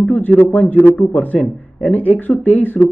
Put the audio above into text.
0.02% यानी 123।